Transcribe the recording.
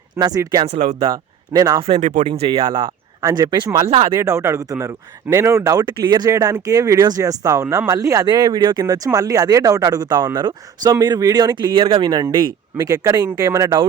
నా seat cancel అవుద్దా, నేను ఆఫ్లైన్ రిపోర్టింగ్ చేయాలా అని చెప్పేసి మళ్ళీ అదే డౌట్ అడుగుతున్నారు. నేను డౌట్ క్లియర్ చేయడానికే వీడియోస్ చేస్తూ ఉన్నా, మళ్ళీ అదే వీడియో కింద వచ్చి మళ్ళీ అదే డౌట్ అడుగుతూ ఉన్నారు. సో మీరు వీడియోని క్లియర్గా వినండి. మీకు ఎక్కడ ఇంకేమైనా డౌట్.